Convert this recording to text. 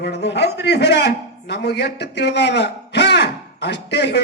ಹೌದ್ರಿ ಸರ. ನಮಗ್ ಎಷ್ಟು ತಿಳಿದಾದ ಅಷ್ಟೇ.